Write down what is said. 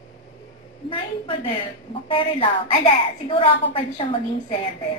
9 pa din. Okay lang. Ay, hindi. Siguro ako pwede siyang maging 7.